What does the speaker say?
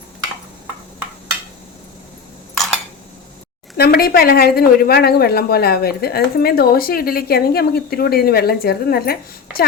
നമ്മുടെ ഈ പലഹാരത്തിന് ഒരുപാട് അങ്ങ് വെള്ളം പോലെ ആവരുത്. അതേസമയം ദോശ ഇഡലിക്കാണെങ്കിൽ നമുക്ക് ഇത്തിരി കൂടി ഇതിന് വെള്ളം ചേർത്ത് നല്ല